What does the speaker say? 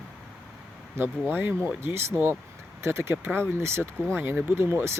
Набуваємо дійсно те таке правильне святкування. Не будемо.